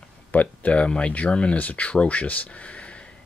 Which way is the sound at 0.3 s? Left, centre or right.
Left.